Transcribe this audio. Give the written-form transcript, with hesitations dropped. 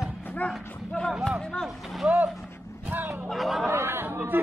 Nah, bang.